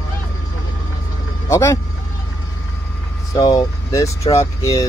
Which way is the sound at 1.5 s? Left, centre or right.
Centre.